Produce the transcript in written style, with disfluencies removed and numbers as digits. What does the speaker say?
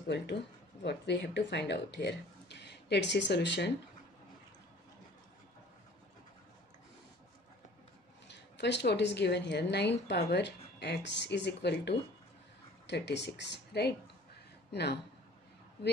Equal to what we have to find out here. Let's see solution. First, what is given here? 9 power x is equal to 36, right? Now we